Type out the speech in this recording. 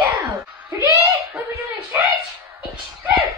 Today we'll be doing a science experiment.